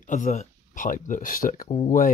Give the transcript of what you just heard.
Other pipe that was stuck way